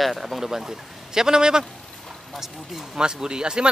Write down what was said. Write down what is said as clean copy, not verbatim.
Abang udah bantuin. Siapa namanya, Bang? Mas Budi. Mas Budi. Asli mana?